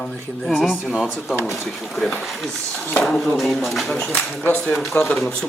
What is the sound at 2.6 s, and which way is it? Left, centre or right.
Speech, left.